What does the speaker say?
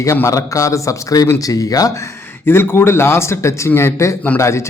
മറക്കാതെ സബ്സ്ക്രൈബും ചെയ്യുക. ഇതിൽ കൂടെ ലാസ്റ്റ് ടച്ചിങ് ആയിട്ട് നമ്മുടെ അജി.